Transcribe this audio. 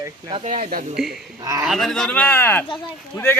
তাড়াতাড়ি আয় দাদু। তাড়াতাড়ি ধরবা। খুঁজে।